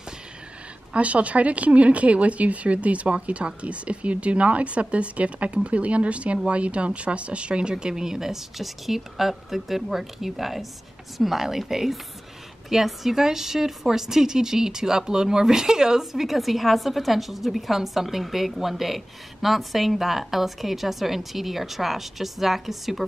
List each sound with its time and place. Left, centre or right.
0.9 s a woman's voice: right
7.7 s a woman's voice: right; by 23.0 s centre